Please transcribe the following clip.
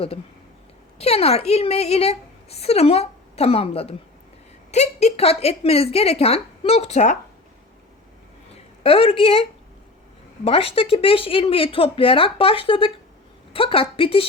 Kenar ilmeği ile sıramı tamamladım. Tek dikkat etmeniz gereken nokta, örgüye baştaki 5 ilmeği toplayarak başladık. Fakat bitiş